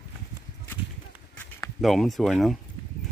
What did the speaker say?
ดอกมันสวยเนาะ